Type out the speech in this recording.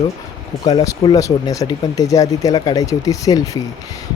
कुकाला स्कूलला सोडण्यासाठी, पण त्याच्या आधी त्याला काढायची होती सेल्फी.